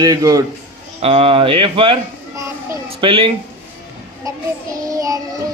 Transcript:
Very good. A for? Spelling? WPL.